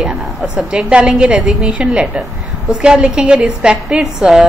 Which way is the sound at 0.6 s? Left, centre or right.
Centre.